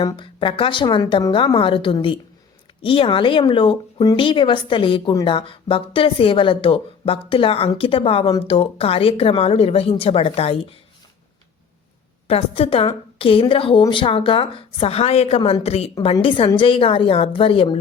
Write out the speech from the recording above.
ప్రకాశవంతంగా మారుతుంది. ఈ ఆలయంలో హుండీ వ్యవస్థ లేకుండా భక్తుల సేవలతో, భక్తుల అంకితభావంతో కార్యక్రమాలు నిర్వహించబడతాయి. ప్రస్తుత కేంద్ర హోంశాఖ సహాయక మంత్రి బండి సంజయ్ గారి ఆధ్వర్యంలో.